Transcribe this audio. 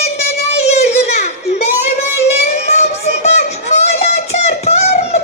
Döner yurduna. Mermerlerin nabzından hala çarpar mı?